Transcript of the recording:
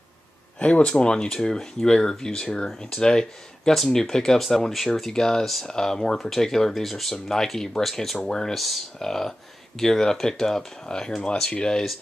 Hey, what's going on YouTube? UA Reviews here, and today I've got some new pickups that I wanted to share with you guys. More in particular, these are some Nike breast cancer awareness gear that I picked up here in the last few days.